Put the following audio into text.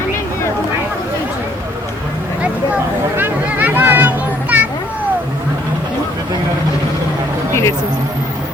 Peanut sauce.